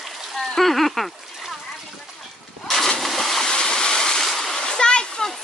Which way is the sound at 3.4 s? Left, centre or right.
Centre.